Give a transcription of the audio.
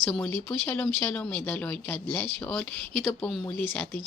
So muli po, shalom shalom, may the Lord God bless you all. Ito pong muli si Ate.